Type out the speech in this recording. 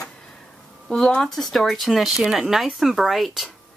Lots of storage in this unit, nice and bright.